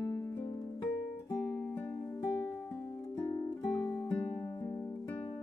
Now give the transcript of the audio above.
(no speech)